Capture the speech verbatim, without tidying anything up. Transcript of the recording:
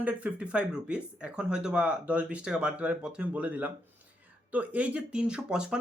Hundred fifty five rupees, এখন হয়তো বা দশ বিশ টাকা বাড়তে পারে, প্রথমে বলে দিলাম। তো এই যে তিনশো পঁচপান্ন।